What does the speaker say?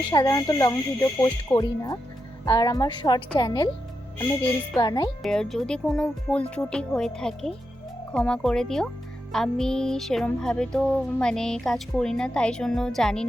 সাধারণত long video post করি না, আর আমার শর্ট চ্যানেল, আমি রিলস বানাই। যদি কোনো ভুল ত্রুটি হয়ে থাকে ক্ষমা করে দিও। আমি সেরমভাবে তো মানে কাজ করি না, তাই জন্য জানি না।